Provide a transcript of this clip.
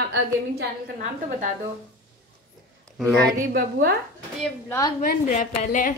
Gaming channel का नाम तो बता दो। बिहारी बबुआ। ये ब्लॉग बन रहा है पहले।